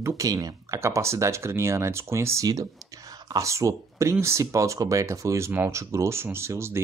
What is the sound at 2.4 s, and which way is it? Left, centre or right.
Speech, right.